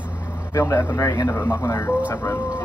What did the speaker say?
Filmed it at the very end of it, like when they were separated.